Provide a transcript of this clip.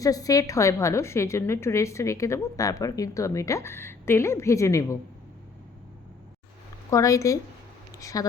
Set হয় ভালো, সেই জন্য একটু রেস্টে রেখে দেবো। তারপর কিন্তু আমি এটা তেলে ভেজে নেব। কড়াইতে সাদা।